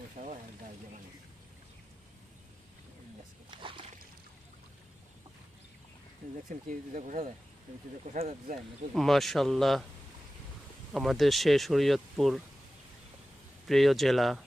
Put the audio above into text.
দেখছেন কি কোষা যায়, কোষা যায়। মাশাল্লাহ, আমাদের সে শরীয়তপুর প্রিয় জেলা।